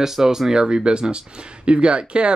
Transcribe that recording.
Miss those in the RV business. You've got cab.